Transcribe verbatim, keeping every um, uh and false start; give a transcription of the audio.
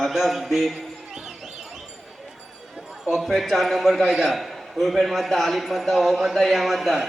মুতাকাব্বির। ওয়াকফের চার নম্বর কায়দা। হুরুফের মাদ্দা আলিফ মাদ্দা, ওয়াও মাদ্দা, ইয়া মাদ্দা।